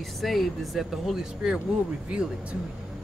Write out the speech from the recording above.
Saved is that the Holy Spirit will reveal it to you.